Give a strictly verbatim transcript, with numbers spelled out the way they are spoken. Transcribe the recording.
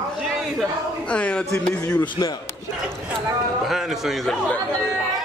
Jesus. I ain't Auntie Nisa, you the snap. Behind the scenes of the Black Movie.